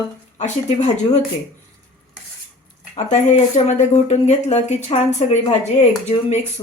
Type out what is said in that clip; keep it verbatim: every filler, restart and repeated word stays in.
अशी ती भाजी होते. आता हे याच्यामध्ये घोटून घेतलं की छान सगळी भाजी एकजीव मिक्स.